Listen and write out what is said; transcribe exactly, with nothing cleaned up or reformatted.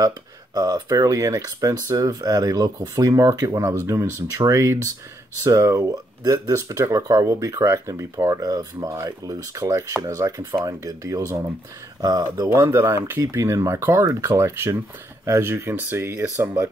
Up uh, fairly inexpensive at a local flea market when I was doing some trades. So th this particular card will be cracked and be part of my loose collection, as I can find good deals on them. Uh, the one that I'm keeping in my carded collection, as you can see, is somewhat